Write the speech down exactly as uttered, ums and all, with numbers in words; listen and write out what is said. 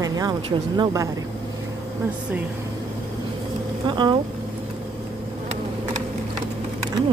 I don't trust nobody. Let's see. Uh-oh. I